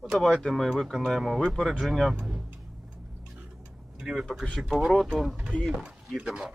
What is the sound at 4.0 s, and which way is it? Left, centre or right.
Speech, centre.